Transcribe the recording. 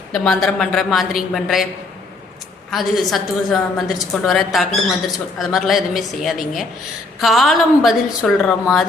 இந்த மந்திரம் பண்ணுறேன், மாந்திரிகம் பண்ணுறேன், அது சத்து மந்திரிச்சு கொண்டு வரேன், தகடு மந்திரிச்சு, அது மாதிரிலாம் எதுவுமே செய்யாதீங்க. காலம் பதில் சொல்கிற மாதிரி.